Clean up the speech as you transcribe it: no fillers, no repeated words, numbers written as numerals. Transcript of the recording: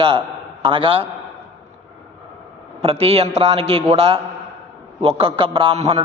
అనగా ప్రతి యంత్రానికి కూడా ఒక్కొక్క బ్రాహ్మణుడు.